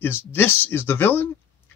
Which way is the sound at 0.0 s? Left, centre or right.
Left.